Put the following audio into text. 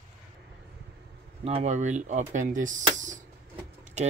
Now I will open this case.